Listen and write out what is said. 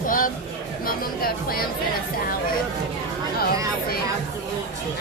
Club. My mom got clams and a salad. Oh, see?